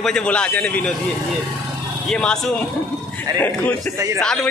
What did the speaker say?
बजे बोला आजा ने विनोद, ये मासूम। अरे खुद सही। 7 बजे।